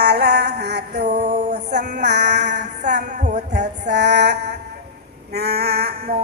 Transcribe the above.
ระหะโต สัมมาสัมพุทธัสสะ นะโม